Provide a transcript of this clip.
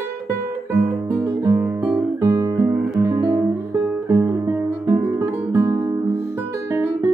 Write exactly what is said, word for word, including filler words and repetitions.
(no speech)